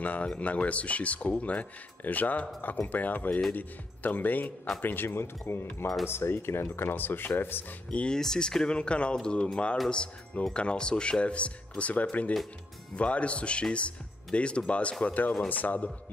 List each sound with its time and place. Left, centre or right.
0.0 s speech: left
7.9 s speech: centre